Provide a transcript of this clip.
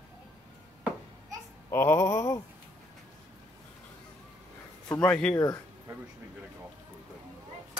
Oh! From right here. Maybe we should be good at golf before we play mini golf.